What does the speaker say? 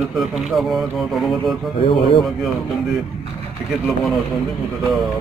ରଖନ୍ତୁ, ଆପଣମାନେ ସମସ୍ତେ ଅବଗତ ଅଛନ୍ତି, ଆପଣ କିଏ ଅଛନ୍ତି, ଶିକ୍ଷିତ ଲୋକମାନେ ଅଛନ୍ତି, ମୁଁ ସେଟା।